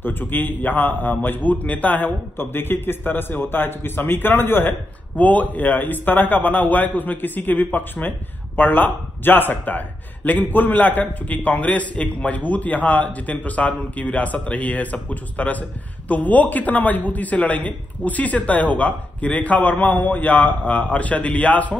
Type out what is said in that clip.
तो चूंकि यहाँ मजबूत नेता है वो, तो अब देखिए किस तरह से होता है। चूंकि समीकरण जो है वो इस तरह का बना हुआ है कि उसमें किसी के भी पक्ष में पड़ला जा सकता है। लेकिन कुल मिलाकर चूंकि कांग्रेस एक मजबूत, यहाँ जितेंद्र प्रसाद उनकी विरासत रही है, सब कुछ उस तरह से, तो वो कितना मजबूती से लड़ेंगे उसी से तय होगा कि रेखा वर्मा हो या अरशद इलियास हो।